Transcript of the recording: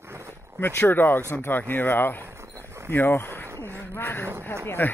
Mature dogs I'm talking about. You know. Rhonda was a puppy.